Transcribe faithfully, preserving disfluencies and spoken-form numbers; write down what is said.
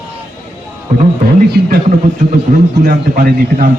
কোন দলই কিন্তু এখনো পর্যন্ত গোল তুলে আনতে পারেনি। পেনাল্টি।